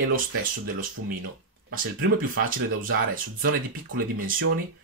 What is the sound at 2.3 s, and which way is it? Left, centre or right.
Speech, right.